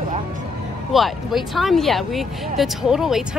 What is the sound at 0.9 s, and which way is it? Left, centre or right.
Speech, centre.